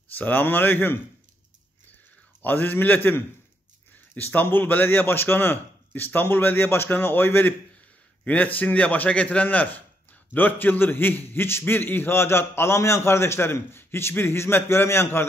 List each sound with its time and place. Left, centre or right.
0.1 s a man's voice: left
2.4 s a man's voice: left